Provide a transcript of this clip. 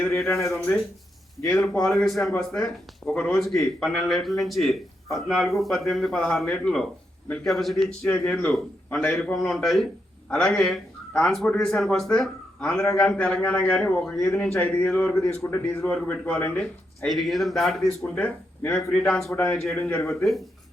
Rate అనేది ఉంది. గేదెలు పాలు విషయానికి వస్తే ఒక రోజుకి 12 లీటర్ల నుంచి 14, 18, 16 లీటర్లు మిల్క్ కెపాసిటీ ఇచ్చే గేదెలు మన డైరీ ఫామ్లో ఉంటాయి. అలాగే ట్రాన్స్పోర్ట్ విషయానికి వస్తే ఆంధ్ర కానీ తెలంగాణ కానీ ఒక గేదె నుంచి 5 గేదెల వరకు తీసుకుంటే డీజిల్ వరకు పెట్టుకోవాలండి. 5 గేదెలు దాటి తీసుకుంటే మేమే ఫ్రీ ట్రాన్స్పోర్ట్ అనేది చేయడం జరుగుద్ది.